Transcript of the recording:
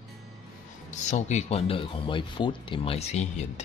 Sau khi các bạn đợi khoảng mấy phút thì máy sẽ hiển thị.